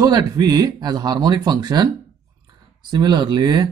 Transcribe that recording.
Show that V as a harmonic function. Similarly,